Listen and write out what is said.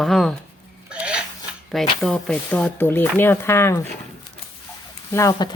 เฮา ไปต่อ ไปต่อ ตัวเลขแนวทางลาวพัฒ